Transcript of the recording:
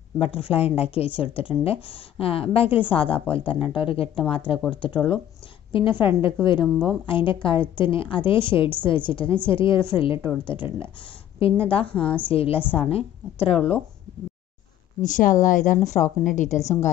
Butterfly ഉണ്ടാക്കി വെച്ച് കൊടുത്തിട്ടുണ്ട്. ബാക്കിൽ സാധാ പോലെ തന്നെ കേട്ടോ, ഒരു കെട്ട് മാത്രമേ കൊടുത്തിട്ടുള്ളൂ. പിന്നെ ഫ്രണ്ടിലേക്ക് വരുമ്പം അതിന്റെ കഴുത്തിന് അതേ ഷെയ്ഡ്സ് വെച്ചിട്ട് തന്നെ ചെറിയൊരു ഫ്രില്ലിട്ട് കൊടുത്തിട്ടുണ്ട്. പിന്നെ ഇതാ സ്ലീവ്ലെസ് ആണ്, ഇത്രയേ ഉള്ളൂ. ഇൻഷാ അല്ലാ ഇതാണ് ഫ്രോക്കിന്റെ ഡീറ്റെയിൽസും.